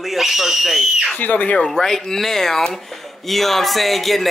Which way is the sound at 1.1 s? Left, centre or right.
Left.